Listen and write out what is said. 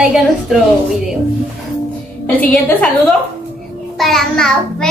Like a nuestro video. El siguiente saludo para Mafer.